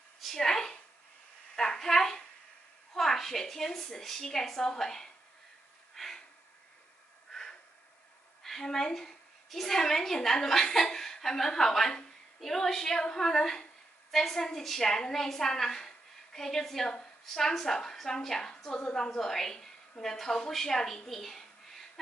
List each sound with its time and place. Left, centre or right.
0.2 s speech: centre
1.5 s a sound: centre
3.0 s a woman's voice: centre
5.9 s a sound: centre
8.4 s a woman's voice: centre
19.0 s a woman's voice: centre